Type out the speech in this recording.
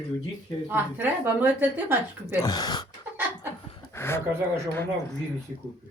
Одіться. А треба, може, це ти маєш купити. Вона казала, що вона в Вінниці купить.